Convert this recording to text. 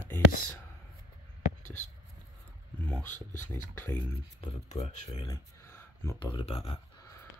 Is just moss that just needs cleaning with a brush, really. I'm not bothered about that.